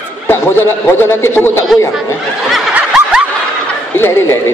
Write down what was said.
Tak, Fauziah Latiff perut tak goyang. Eh? Relax, relax.